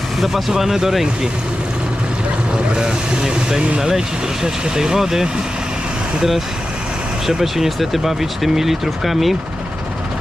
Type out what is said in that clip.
Dopasowane do ręki. Dobra, niech tutaj mi naleci troszeczkę tej wody. I teraz trzeba się niestety bawić tymi litrówkami.